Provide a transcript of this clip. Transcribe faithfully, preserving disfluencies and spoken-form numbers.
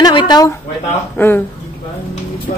Na, wait tao. Wait tao? Mm.